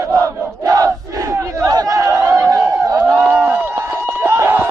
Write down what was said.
Bawią piaski!